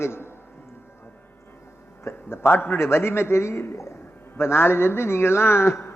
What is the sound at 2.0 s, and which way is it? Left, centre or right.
A man's voice, left.